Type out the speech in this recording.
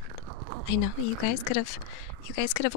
I know you guys could have.